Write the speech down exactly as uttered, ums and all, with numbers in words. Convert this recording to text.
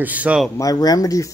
So my remedy.